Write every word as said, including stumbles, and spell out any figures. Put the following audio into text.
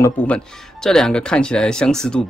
的部分，这两个看起来相似度。